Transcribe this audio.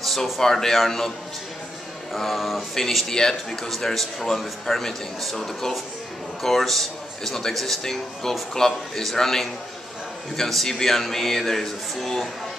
So far they are not finished yet because there is problem with permitting. So the golf course is not existing, golf club is running. You can see behind me there is a full.